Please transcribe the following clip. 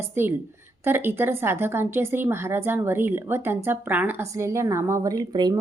असतील तर इतर साधकांचे श्री महाराजांवरील व त्यांचा प्राण असलेल्या नामावरील प्रेम.